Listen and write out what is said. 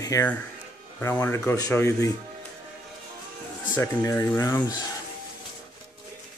Here, but I wanted to go show you the secondary rooms.